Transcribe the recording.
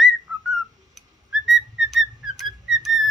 (no speech)